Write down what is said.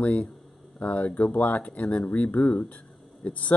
Go black and then reboot itself.